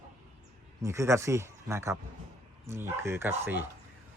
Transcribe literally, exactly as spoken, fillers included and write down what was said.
นี่คือคัสซีนะครับ นี่คือคัสซี